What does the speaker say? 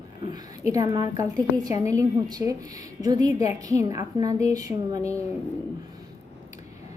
এটা আমার কাল থেকেই চ্যানেলিং হচ্ছে। যদি দেখেন আপনাদের মানে।